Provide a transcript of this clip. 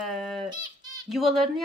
Yuvalarını